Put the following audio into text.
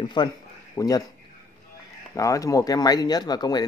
Phân của Nhật. Đó, một cái máy duy nhất và công nghệ.